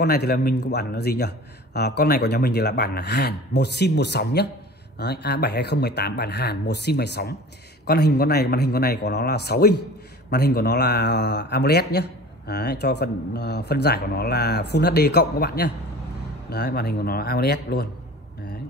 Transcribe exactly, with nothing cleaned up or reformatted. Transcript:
Con này thì là mình có bản là gì nhỉ? À, con này của nhà mình thì là bản Hàn, một sim một sóng nhá. Đấy, A bảy hai không mười tám bản Hàn, một sim một sóng. Con hình con này, màn hình con này của nó là sáu inch, màn hình của nó là AMOLED nhé. Đấy, cho phần uh, phân giải của nó là Full hát đê cộng các bạn nhé. Đấy, màn hình của nó là AMOLED luôn. Đấy.